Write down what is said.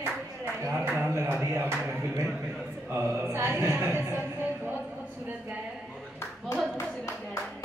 चार चांद लगा दिए आपने महफिल में। और सारे यहाँ पे सबने बहुत खूबसूरत गाया, बहुत खूबसूरत गाया।